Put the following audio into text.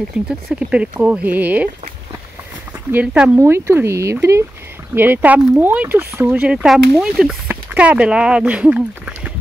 Ele tem tudo isso aqui pra ele correr. E ele tá muito livre. E ele tá muito sujo, ele tá muito descabelado.